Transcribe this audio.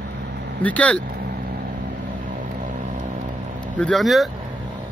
Nickel. Le dernier.